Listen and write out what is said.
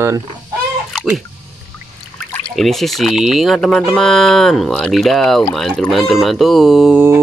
Wih, ini sih singa teman-teman. Wadidaw, mantul mantul mantul.